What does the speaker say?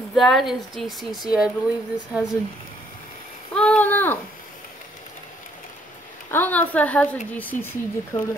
That is DCC. I believe this has a... I don't know. I don't know if that has a DCC decoder.